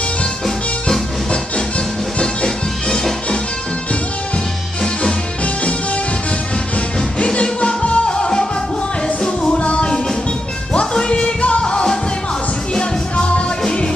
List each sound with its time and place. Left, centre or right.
2.1 s music: centre
7.2 s music: left
13.1 s music: left